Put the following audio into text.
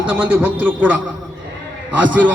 ఎంతమంది భక్తులకు కూడా ఆశీర్వాదం.